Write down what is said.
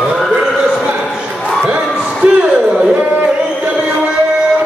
The winner of this match, and still your NWA.